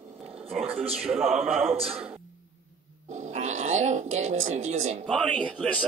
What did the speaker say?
Fuck this shit, I'm out. I don't get what's confusing. Bonnie, listen.